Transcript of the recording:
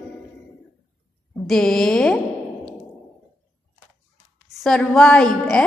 They survive.